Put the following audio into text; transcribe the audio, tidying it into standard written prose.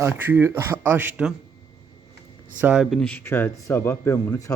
Aküyü açtım. Sahibinin şikayeti sabah ben bunu